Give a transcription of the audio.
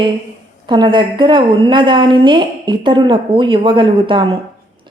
తన దగ్గర ఉన్నదానినే ఇతరులకు ఇవ్వగలుగుతాము.